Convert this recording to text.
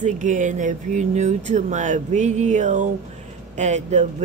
Again, if you're new to my video, at the